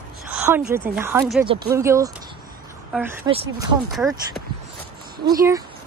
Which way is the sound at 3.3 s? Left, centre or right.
Centre.